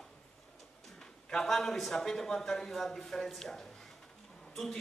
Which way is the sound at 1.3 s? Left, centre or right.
Centre.